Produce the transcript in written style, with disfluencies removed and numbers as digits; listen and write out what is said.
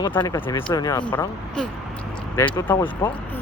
자전거 타니까 재밌어, 연이 아빠랑? 응. 내일 또 타고 싶어?